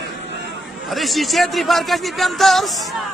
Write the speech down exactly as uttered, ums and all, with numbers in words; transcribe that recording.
This is Chetri Farkas mi Panthers.